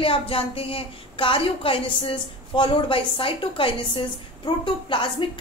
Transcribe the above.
आप जानते हैं karyokinesis followed by cytokinesis, protoplasmic